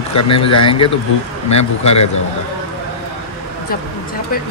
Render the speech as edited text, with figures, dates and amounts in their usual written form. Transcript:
करने में जाएंगे तो मैं भूखा रह जाऊंगा।